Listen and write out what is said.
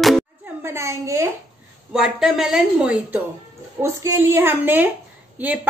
आज हम बनाएंगे वाटरमेलन मोहितो। उसके लिए हमने ये